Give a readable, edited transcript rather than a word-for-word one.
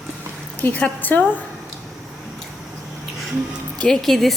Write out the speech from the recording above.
কি খাচ্ছ? কে কি?